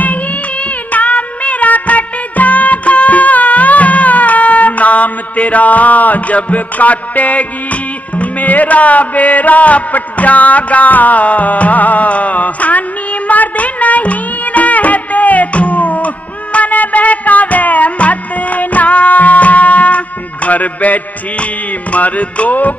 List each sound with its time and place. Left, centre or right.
0.9 s music: left